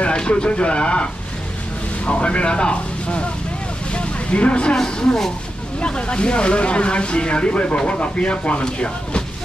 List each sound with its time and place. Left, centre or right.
0.0 s speech: left
2.0 s speech: left
3.9 s vehicle: left
4.7 s speech: centre